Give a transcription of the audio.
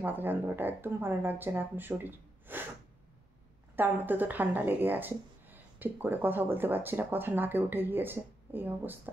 মাথা যন্ত্রণাটা একদম ভালো লাগছে না এখন শরীর। তার মধ্যে তো ঠান্ডা লেগে আছে, ঠিক করে কথা বলতে পারছি না, কথা নাকে উঠে গিয়েছে, এই অবস্থা।